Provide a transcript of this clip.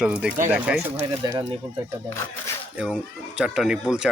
যদি একটু দেখাই। দর্শক ভাইরা দেখান, নিপুল চারটা দেখান। এবং চারটা নিপুল।